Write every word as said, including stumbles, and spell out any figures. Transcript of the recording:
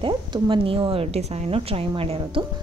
ತುಂಬ new design try ಮಾಡಿರೋದು.